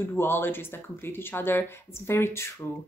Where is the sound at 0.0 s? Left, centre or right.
Left.